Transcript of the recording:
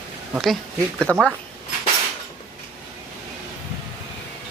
Okay, kita mo na.